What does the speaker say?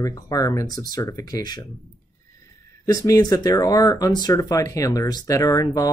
Requirements of certification. This means that there are uncertified handlers that are involved.